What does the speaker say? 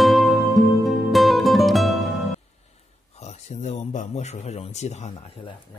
好，现在我们把墨水和溶剂的话拿下来。